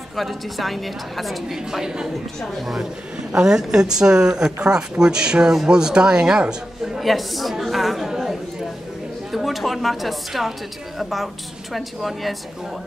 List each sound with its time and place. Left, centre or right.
0.1 s a woman's voice: centre
1.5 s a woman's voice: centre
3.4 s speech: centre
7.0 s a woman's voice: centre
8.1 s chatter: centre
9.3 s a woman's voice: centre